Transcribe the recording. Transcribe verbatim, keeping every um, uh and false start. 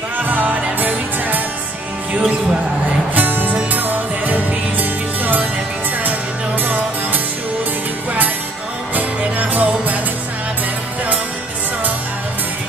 My heart every time I see you cry. 'Cause I know that a piece of you's gone every time you don't wrong. I'm sure that you cry alone. And I hope by the time that I'm done with this song, I'll make.